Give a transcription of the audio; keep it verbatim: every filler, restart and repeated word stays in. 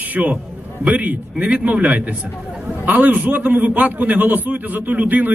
Що? Беріть, не відмовляйтеся. Але в жодному випадку не голосуйте за ту людину.